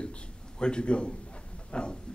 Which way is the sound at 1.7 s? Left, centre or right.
Left.